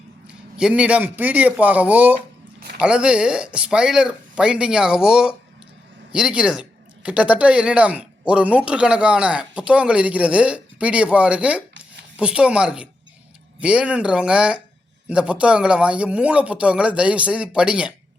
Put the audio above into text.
என்னிடம் பிடிஎஃப் ஆகவோ அல்லது ஸ்பைலர் பைண்டிங்காகவோ இருக்கிறது. கிட்டத்தட்ட என்னிடம் ஒரு நூற்றுக்கணக்கான புத்தகங்கள் இருக்கிறது. பிடிஎஃபாக இருக்குது, புஸ்தகமாக இருக்குது. வேணுன்றவங்க இந்த புத்தகங்களை வாங்கி மூல புத்தகங்களை தயவு செய்து படிங்க.